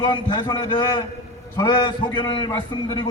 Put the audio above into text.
이번 대선에 대해 저의 소견을 말씀드리고.